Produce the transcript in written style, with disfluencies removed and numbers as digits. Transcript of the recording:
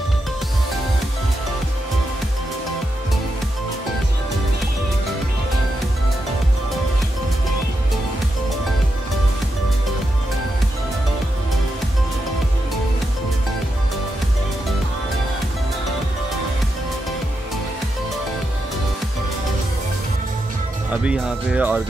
अभी यहाँ पे।